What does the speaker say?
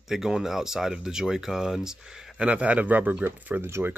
They go on the outside of the Joy-Cons, and I've had a rubber grip for the Joy-Con.